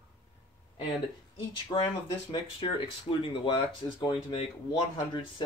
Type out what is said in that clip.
And each gram of this mixture, excluding the wax, is going to make 100.